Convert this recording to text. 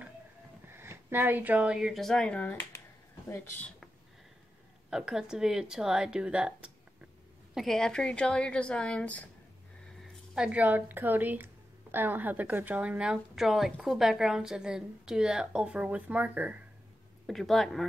Now you draw your design on it, which I'll cut the video till I do that. Okay, after you draw your designs, I draw Cody. I don't have the good drawing now. Draw like cool backgrounds and then do that over with marker, with your black marker.